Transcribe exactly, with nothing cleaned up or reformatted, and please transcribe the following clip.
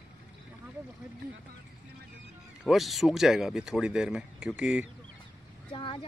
वहाँ पे बहुत गीत। वो सूख जाएगा अभी थोड़ी देर में, क्योंकि जहाँ।